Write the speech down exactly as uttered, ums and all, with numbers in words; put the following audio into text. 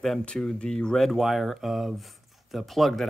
Them to the red wire of the plug that